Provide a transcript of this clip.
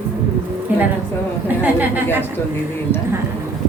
ಏನಾರ? ಅದ್ರ ಬಗ್ಗೆ ಅಷ್ಟೊಂದು ಇದು ಇಲ್ಲ.